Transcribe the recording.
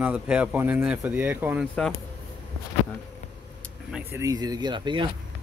Another power point in there for the aircon and stuff. Makes it easy to get up here.